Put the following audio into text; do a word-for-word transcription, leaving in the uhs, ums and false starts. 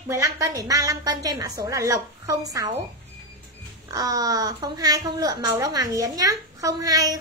mười lăm cân đến ba mươi lăm cân trên mã số là Lộc không sáu. Ờ, không hai không lựa màu đâu Hoàng Yến nhá. không hai.